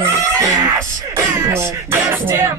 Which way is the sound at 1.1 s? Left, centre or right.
Right.